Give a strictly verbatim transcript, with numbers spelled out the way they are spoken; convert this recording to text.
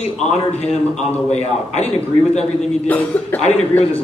Honored him on the way out. I didn't agree with everything he did. I didn't agree with his